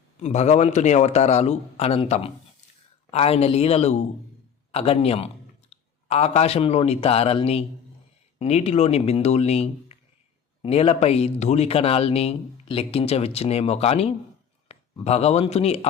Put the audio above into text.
భగవంతుని అవతారాలు అనంతం, ఆయన లీలలు అగణ్యం. ఆకాశంలోని తారల్ని, నీటిలోని బిందువుల్ని, నేలపై ధూళికణాల్ని లెక్కించవచ్చునేమో కానీ భగవంతుని.